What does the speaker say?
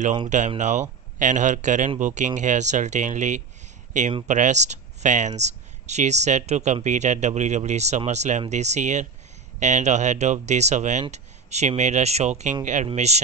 Long time now, and her current booking has certainly impressed fans. She is set to compete at WWE SummerSlam this year, and ahead of this event, she made a shocking admission.